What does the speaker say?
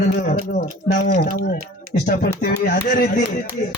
ನಾವು ಇಷ್ಟಪಡ್ತೀವಿ. ಅದೇ ರೀತಿ.